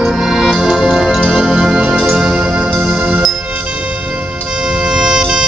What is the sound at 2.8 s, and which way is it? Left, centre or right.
Music, right.